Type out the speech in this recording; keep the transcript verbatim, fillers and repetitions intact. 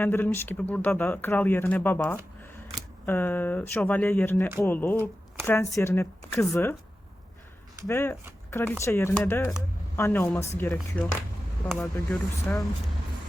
Yönlendirilmiş gibi burada da kral yerine baba, e, şövalye yerine oğlu, prens yerine kızı ve kraliçe yerine de anne olması gerekiyor. Buralarda görürsem.